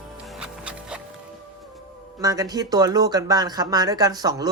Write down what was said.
มากันที่ตัวลูกกันบ้างครับ มาด้วยกัน 2 รุ่น